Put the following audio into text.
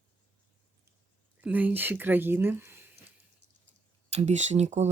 На інші країни. Більше ніколи.